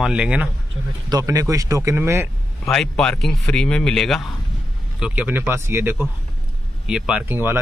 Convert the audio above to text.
मान लेंगे ना तो अपने को इस टोकन में भाई पार्किंग फ्री में मिलेगा, क्योंकि अपने पास ये देखो ये पार्किंग वाला।